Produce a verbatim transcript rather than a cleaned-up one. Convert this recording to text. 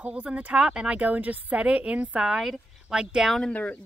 Holes in the top, and I go and just set it inside, like down in the,